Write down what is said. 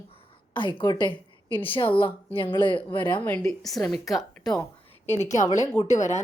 ആയിക്കോട്ടെ, ഇൻഷാ അല്ലാ ഞങ്ങൾ വരാൻ വേണ്ടി ശ്രമിക്കാം കേട്ടോ. എനിക്ക് അവളെയും കൂട്ടി വരാൻ.